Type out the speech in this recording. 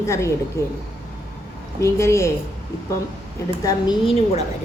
കറി എടുക്കുകയാണ്. മീൻകറിയേ ഇപ്പം എടുത്താൽ മീനും കൂടെ വരും.